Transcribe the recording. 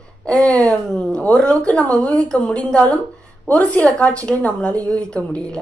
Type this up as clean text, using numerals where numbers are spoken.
ஓரளவுக்கு நம்ம ஊகிக்க முடிந்தாலும் ஒரு சில காட்சிகளை நம்மளால் யூகிக்க முடியல.